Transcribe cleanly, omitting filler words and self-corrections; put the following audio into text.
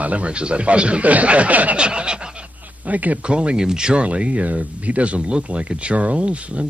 My limericks as I possibly can. I kept calling him Charlie. He doesn't look like a Charles. I'm